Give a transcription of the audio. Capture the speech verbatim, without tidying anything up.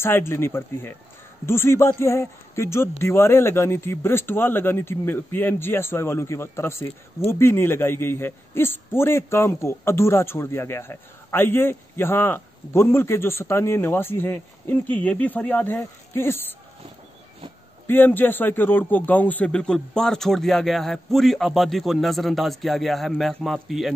Side लेनी पड़ती है। दूसरी बात यह है कि जो दीवारें लगानी थी, ब्रेस्ट वाल लगानी थी P M G S Y वालों की तरफ से, वो भी नहीं लगाई गई है। इस पूरे काम को अधूरा छोड़ दिया गया है। आइए, यहाँ गुरमुल के जो स्थानीय निवासी हैं, इनकी ये भी फरियाद है कि इस P M G S Y के रोड को गांव से बिल्कुल बाहर छोड़ दिया गया है, पूरी आबादी को नजरअंदाज किया गया है। महकमा पी एम।